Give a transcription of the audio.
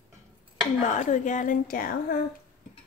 Mình bỏ đùi gà lên chảo ha.